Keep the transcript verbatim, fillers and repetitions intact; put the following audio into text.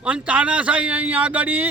અને તાનાશાહી અહીંયા આગળ.